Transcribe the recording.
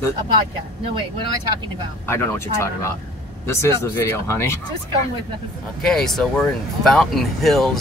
A podcast. No, wait, what am I talking about? I don't know what you're talking about. This is the video, honey. Just come with us. Okay, so we're in Fountain Hills,